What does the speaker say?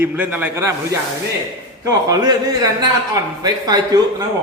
มเล่นอะไรก็ได้หมดทุกอย่างเลยนี่ก็บอกขอเลือกนี่กันหน้าอ่อนเซ็กไซจุนะครับผม.